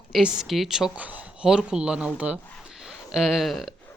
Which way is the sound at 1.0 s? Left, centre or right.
Centre.